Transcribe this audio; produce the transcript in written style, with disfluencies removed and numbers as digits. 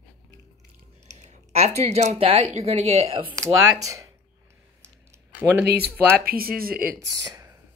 After you're done with that, you're going to get a flat, one of these flat pieces. It's